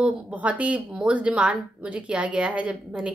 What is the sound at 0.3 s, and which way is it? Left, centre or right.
Speech, right.